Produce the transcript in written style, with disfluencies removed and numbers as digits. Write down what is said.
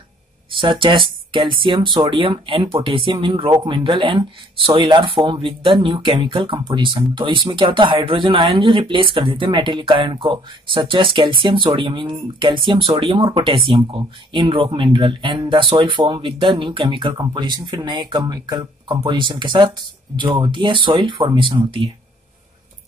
Such as calcium, sodium and potassium in rock mineral and soil are form with the new chemical composition. तो इसमें क्या होता है, hydrogen ion जो replace कर देते हैं मेटेलिक आयन को, such as calcium sodium, in calcium sodium और पोटेशियम को in rock mineral and the soil form with the new chemical composition. फिर नए केमिकल कंपोजिशन के साथ जो होती है सॉइल फॉर्मेशन होती है।